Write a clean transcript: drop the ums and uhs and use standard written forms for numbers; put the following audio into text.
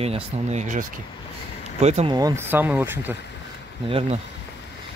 Основные ижевские. Поэтому он самый, в общем-то, наверное,